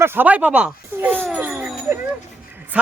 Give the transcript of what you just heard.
সবাই পাবা।